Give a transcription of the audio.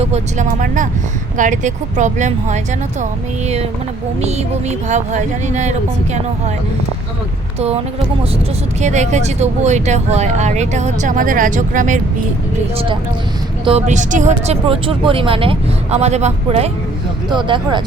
করছিলাম। আমার না গাড়িতে খুব প্রবলেম হয় জানো তো, আমি মানে বমি বমি ভাব হয়, জানি না এরকম কেন হয়। তো অনেক রকম ওষুধ টষুধ খেয়ে দেখেছি, তবুও এটা হয়। আর এটা হচ্ছে আমাদের রাজগ্রামের ব্রিজটা। তো বৃষ্টি হচ্ছে প্রচুর পরিমাণে আমাদের বাঁকুড়ায়। তো দেখো।